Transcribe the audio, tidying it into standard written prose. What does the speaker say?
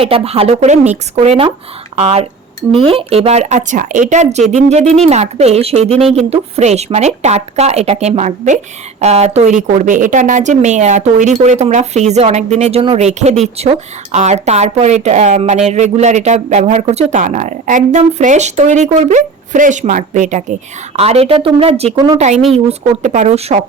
এটা ভালো করে মিক্স করে নাও। আর নিয়ে এবার আচ্ছা, এটা যেদিন যেদিনই মাখবে সেই দিনেই কিন্তু ফ্রেশ, মানে টাটকা এটাকে মাখবে, তৈরি করবে। এটা না যে তৈরি করে তোমরা ফ্রিজে অনেক দিনের জন্য রেখে দিচ্ছ আর তারপর এটা মানে রেগুলার এটা ব্যবহার করছো, তা না। একদম ফ্রেশ তৈরি করবে, ফ্রেশ মাখবে এটাকে। আর এটা তোমরা যে কোনো টাইমে ইউজ করতে পারো।